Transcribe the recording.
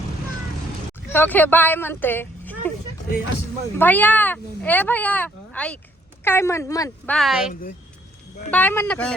Okay, bye म्हणते. भैया, ए भैया, ऐक काय म्हण, म्हण बाय बाय म्हण ना.